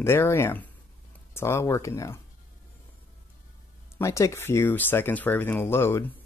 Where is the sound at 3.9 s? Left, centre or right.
Centre.